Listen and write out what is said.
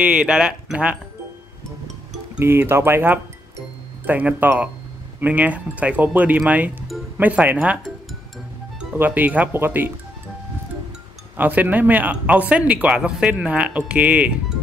ได้แล้วนะฮะ นี่ต่อไปครับ แต่งกันต่อเป็นไงใส่ cover ดีไหมไม่ใส่นะฮะ ปกติครับปกติ เอาเส้นไหมไม่เอาเส้นดีกว่าสักเส้นนะฮะโอเค